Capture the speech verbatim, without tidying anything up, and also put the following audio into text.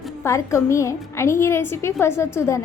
फार कमी आहे आणि ही रेसिपी फसतसुद्धा नाही.